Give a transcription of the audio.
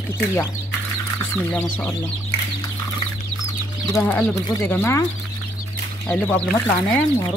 كتير يعني. بسم الله ما شاء الله. دي بقى هقلب البيض يا جماعة، هقلبه قبل ما اطلع أنام.